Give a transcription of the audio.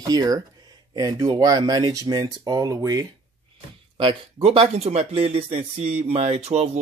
Here and do a wire management all the way. Like, go back into my playlist and see my 12